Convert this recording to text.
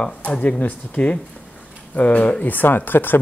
À diagnostiquer, et ça, un très très